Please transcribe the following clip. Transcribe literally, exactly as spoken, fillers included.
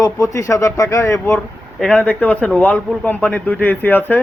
পঁচিশ হাজার টাকা। এরপর এখানে দেখতে পাচ্ছেন ওয়ার্লপুল কোম্পানির দুইটি এসি আছে।